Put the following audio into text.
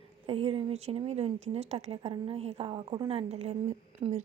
तर हिरवी मिरची ना मी 2-3च टाकल्या, कारण हे गावाकडून आणलेल्या.